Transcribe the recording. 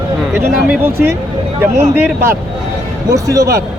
এই জন্য আমি বলছি যে মন্দির বাদ, মসজিদও বাদ।